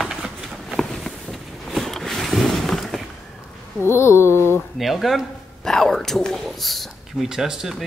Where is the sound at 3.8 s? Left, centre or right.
Left.